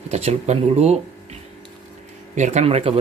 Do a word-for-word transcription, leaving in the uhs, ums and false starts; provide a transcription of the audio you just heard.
Kita celupkan dulu. Biarkan mereka.